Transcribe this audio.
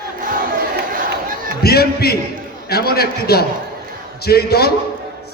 BNP এমন একটি দল, যেই দল।